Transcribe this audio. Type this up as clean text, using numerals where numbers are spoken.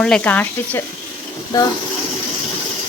കാഷ്ടിച്ച് ഇതോ.